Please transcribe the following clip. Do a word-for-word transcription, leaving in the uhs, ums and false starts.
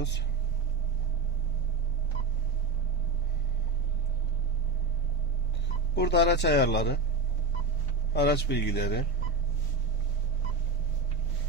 Burada araç ayarları, araç bilgileri.